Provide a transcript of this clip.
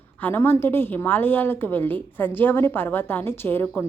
హనుమంతుడు హిమాలయాలకు వెళ్ళి సంజీవని పర్వతాన్ని చేరుకుంటాడు.